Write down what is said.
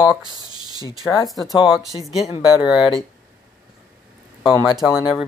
She tries to talk. She's getting better at it. Oh, am I telling everybody?